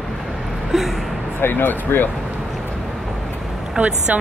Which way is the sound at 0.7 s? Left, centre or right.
Centre.